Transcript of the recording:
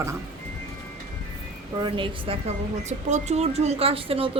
না। পরে নেক্সট দেখাবো হচ্ছে প্রচুর ঝুমকা আসছে নতুন।